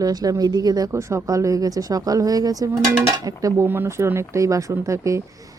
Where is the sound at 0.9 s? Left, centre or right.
Right.